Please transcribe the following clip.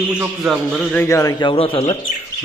Uyumu çok güzel bunların. Rengarenk yavru atarlar.